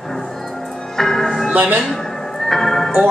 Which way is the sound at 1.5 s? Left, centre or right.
Right.